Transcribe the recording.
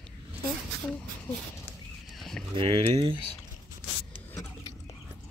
There it is.